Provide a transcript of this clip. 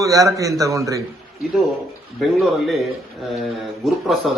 ಯಾರ ಕೈಯಿಂದ ತಗೊಂಡ್ರಿ? ಇದು ಬೆಂಗಳೂರಲ್ಲಿ ಗುರುಪ್ರಸಾದ್.